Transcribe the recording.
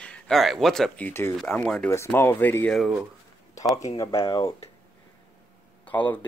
Alright, what's up YouTube? I'm going to do a small video talking about Call of